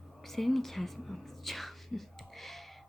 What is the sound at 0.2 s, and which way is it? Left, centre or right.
Whispering, centre.